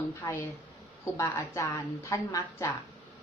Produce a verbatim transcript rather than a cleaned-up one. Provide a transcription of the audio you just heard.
นไพรครูบาอาจารย์ท่านมักจะ